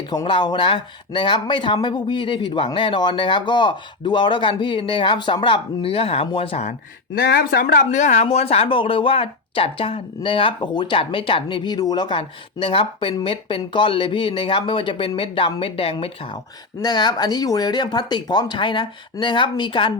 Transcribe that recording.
ของเรานะครับ ไม่ทำให้พวกพี่ได้ผิดหวังแน่นอนนะครับ ก็ดูเอาแล้วกันพี่นะครับสำหรับเนื้อหามวลสารนะครับสำหรับเนื้อหามวลสารบอกเลยว่าจัดจ้านนะครับโอ้โหจัดไม่จัดนี่พี่ดูแล้วกันนะครับ เป็นเม็ดเป็นก้อนเลยพี่นะครับ ไม่ว่าจะเป็นเม็ดดำเม็ดแดงเม็ดขาวนะครับ อันนี้อยู่ในเลี่ยมพลาสติกพร้อมใช้นะครับ มีการ